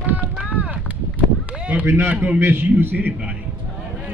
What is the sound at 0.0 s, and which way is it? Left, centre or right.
Run, right.